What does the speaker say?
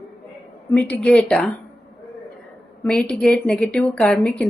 Mitigate negative karmic.